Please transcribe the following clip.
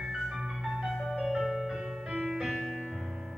(no speech)